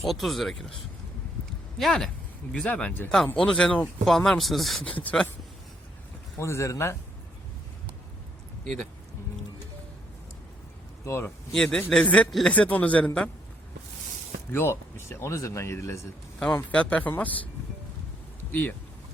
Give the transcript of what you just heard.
30 lira kilosu. Yani güzel bence. Tamam, 10 üzerinden puanlar mısınız lütfen? 10 üzerinden 7. Doğru. 7. Lezzet 10 üzerinden. Yo, işte 10 üzerinden 7 lezzet. Tamam, fiyat performans. İyi.